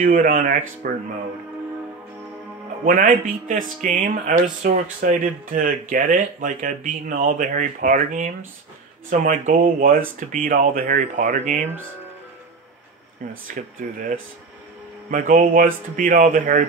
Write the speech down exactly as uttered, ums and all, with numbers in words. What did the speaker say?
Do it on expert mode. When I beat this game, I was so excited to get it. Like, I'd beaten all the Harry Potter games. So my goal was to beat all the Harry Potter games. I'm gonna skip through this. My goal was to beat all the Harry